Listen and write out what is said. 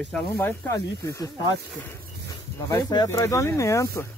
Ela não vai ficar ali, filho, estática. Ela vai sair atrás do alimento.